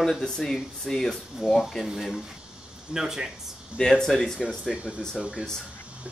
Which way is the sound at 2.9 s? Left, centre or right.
Centre.